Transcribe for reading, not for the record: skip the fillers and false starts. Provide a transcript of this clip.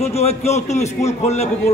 जो है क्यों तुम स्कूल खोलने को बोल।